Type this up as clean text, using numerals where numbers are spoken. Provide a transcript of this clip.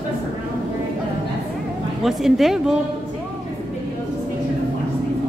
What's in there, Bo?